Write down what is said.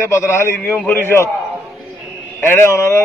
Bodorhali Union Foricod. Eçé onorár.